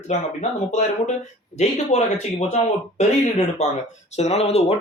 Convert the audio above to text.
எடுத்துட்டாங்க அப்படின்னா அந்த 30,000 ஓட்டு ஜெயிக்க போற கட்சிக்கு போச்சா அவங்க பெரிய லீடு எடுப்பாங்க. ஸோ இதனால வந்து.